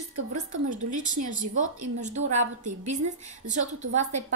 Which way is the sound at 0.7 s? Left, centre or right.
Right.